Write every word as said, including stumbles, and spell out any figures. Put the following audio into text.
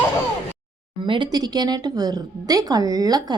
അമ്മയടുത്തിരിക്കാനായിട്ട് വെറുതെ കള്ള.